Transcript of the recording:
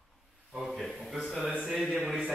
Ok, on peut se redresser, dérouler sa